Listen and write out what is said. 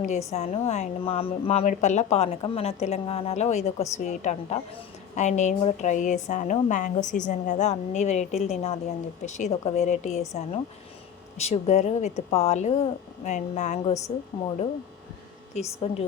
చేశాను. అండ్ మామిడి పళ్ళ పానకం, మన తెలంగాణలో ఇది ఒక స్వీట్ అంట. అండ్ నేను కూడా ట్రై చేశాను. మ్యాంగో సీజన్ కదా, అన్ని వెరైటీలు తినాలి అని చెప్పేసి ఇది ఒక వెరైటీ చేశాను. షుగర్ విత్ పాలు అండ్ మ్యాంగోస్ మూడు తీసుకొని.